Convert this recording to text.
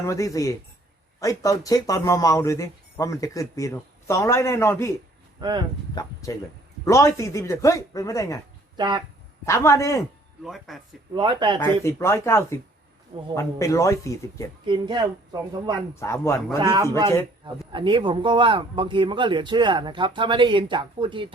วันที่สี่ไอ้ยตอนเช็คตอนเมาเมาๆดูสิว่ามันจะขึ้นปีน200แน่นอนพี่ เออ กลับเช็คเลย140เฮ้ยเป็นไม่ได้ไง จาก 3 วันเอง 180 180 80 190 โอ้โห มันเป็น147 กินแค่2-3 วัน 3 วันวันที่สี่มาเช็ค อันนี้ผมก็ว่าบางทีมันก็เหลือเชื่อนะครับ ถ้าไม่ได้ยินจากผู้ที่